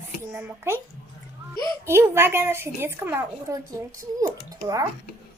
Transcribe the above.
Filmem, ok? I uwaga, nasze dziecko ma urodzinki jutro.